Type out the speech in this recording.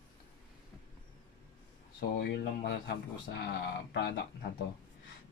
So, yun lang masasabi ko sa product na to.